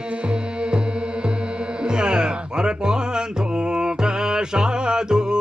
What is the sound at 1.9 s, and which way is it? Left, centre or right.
Music, right.